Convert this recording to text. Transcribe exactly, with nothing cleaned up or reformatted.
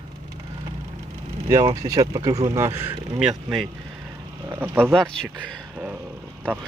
Я вам сейчас покажу наш местный базарчик. Так.